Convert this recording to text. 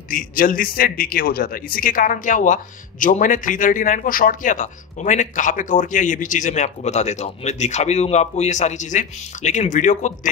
जल्दी से डीके हो जाता है। इसी के कारण क्या हुआ, जो मैंने 339 को शॉर्ट किया था वो मैंने कहाँ पे कवर किया, ये भी चीजें मैं आपको बता देता हूँ, मैं दिखा भी दूंगा आपको ये सारी चीजें, लेकिन वीडियो को।